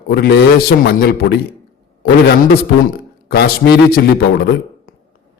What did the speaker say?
ഒരു ലേശം മഞ്ഞൾപ്പൊടി, ഒരു 2 spoon Kashmiri chilli powder.